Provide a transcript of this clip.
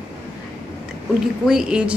उनकी कोई एज।